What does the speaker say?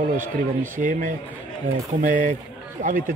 E scrivere insieme, come avete